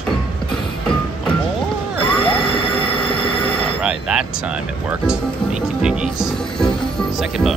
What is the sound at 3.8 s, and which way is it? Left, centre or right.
Speech, centre.